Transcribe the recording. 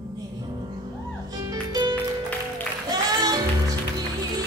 Name.